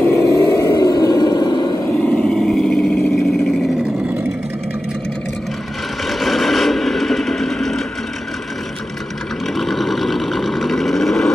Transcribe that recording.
(no speech)